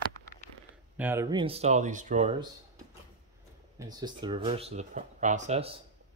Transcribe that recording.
Now to reinstall these drawers, it's just the reverse of the process.